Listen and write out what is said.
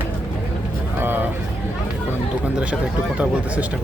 এখন দোকানদারের সাথে একটু কথা বলতে চেষ্টা।